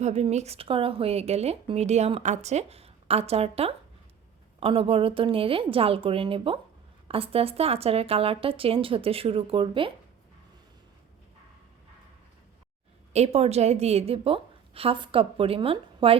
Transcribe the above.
ভাবে মিক্সড করা হয়ে গেলে মিডিয়াম আঁচে আচারটা অনবরত নেড়ে জাল করে নেব। আস্তে আস্তে আচারের কালারটা চেঞ্জ হতে শুরু করবে। এই পর্যায়ে দিয়ে দেব হাফ কাপ পরিমাণ হোয়াইট।